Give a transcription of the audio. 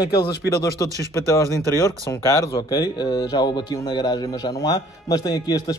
Aqueles aspiradores todos XPTOs de interior, que são caros, ok? Já houve aqui um na garagem, mas já não há. Mas tem aqui este.